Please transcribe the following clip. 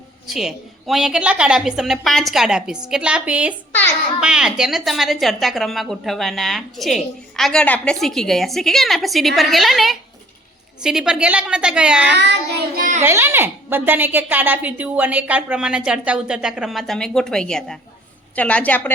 છીએ. હું અહીંયા કેટલા કાર્ડ આપીશ તમને? પાંચ કાર્ડ આપીશ. કેટલા આપીશ? પાંચ. એને તમારે ચડતા ક્રમમાં ગોઠવવાના છે. આગળ આપણે શીખી ગયા, શીખી ગયા ને? આપણે સીડી પર ગયેલા ને? સીડી પર ગયેલા કે નતા ગયા? ગયેલા ને? બધાને એક એક કાર્ડ આપ્યું હતું અને એક કાર્ડ પ્રમાણે ચડતા ઉતરતા ક્રમમાં તમે ગોઠવાઈ ગયા હતા. ચલો, આજે આપણે.